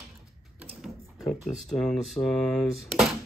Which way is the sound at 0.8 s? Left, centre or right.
Centre.